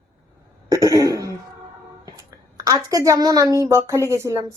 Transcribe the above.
আজকে যেমন আমি বকখালি গেছিলাম।